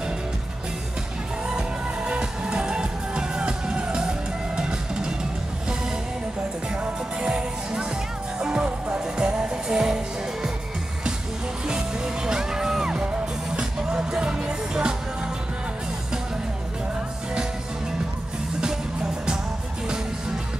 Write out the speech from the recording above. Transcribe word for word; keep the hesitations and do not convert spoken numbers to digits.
Ain't about the complications. I'm all about the elevation. We can keep it going up. Oh, don't miss out on us. Just wanna have a conversation. Forget about the obligations.